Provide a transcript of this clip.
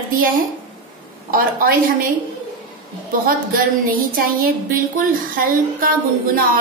दिया है और ऑयल हमें बहुत गर्म नहीं चाहिए, बिल्कुल हल्का गुनगुना।